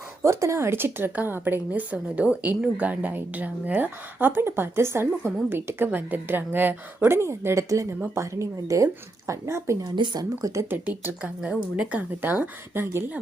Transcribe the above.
ஒருத்தனை அடிச்சிட்டு இருக்கான் அப்படின்னு சொன்னதும் இன்னும் காண்டாயிடுறாங்க. அப்படின்னு பார்த்து சண்முகமும் வீட்டுக்கு வந்துடுறாங்க. உடனே அந்த இடத்துல நம்ம பரணி வந்து கண்ணா பின்னான்னு சண்முகத்தை திட்டிட்டு இருக்காங்க. உனக்காக தான் நான் எல்லா